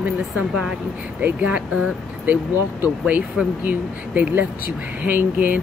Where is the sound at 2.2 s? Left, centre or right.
Right.